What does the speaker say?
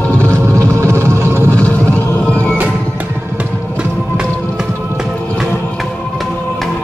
(no speech)